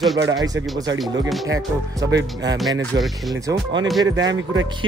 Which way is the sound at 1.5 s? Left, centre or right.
Centre.